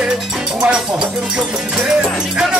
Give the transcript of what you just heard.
O maior forró, pelo que eu ouvi dizer. É.